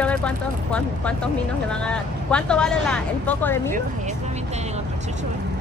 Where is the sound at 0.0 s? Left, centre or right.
Centre.